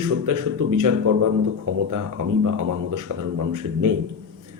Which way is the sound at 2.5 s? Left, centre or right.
Right.